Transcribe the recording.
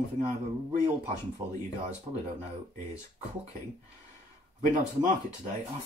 One thing I have a real passion for that you guys probably don't know is cooking. I've been down to the market today and I